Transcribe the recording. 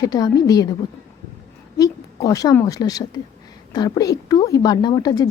সেটা আমি দিয়ে দেবো এই কষা মশলার সাথে। তারপরে একটু এই বান্না বাটার যে।